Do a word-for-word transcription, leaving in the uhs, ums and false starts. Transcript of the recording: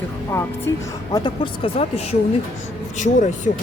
Акцій, а також сказати, що у них вчора, сьогодні.